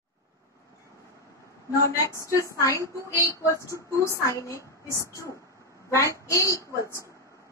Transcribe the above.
Now next, sin 2a equals to 2 sin a is true when a equals to.